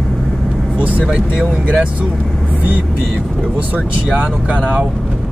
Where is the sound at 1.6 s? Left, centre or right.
Right.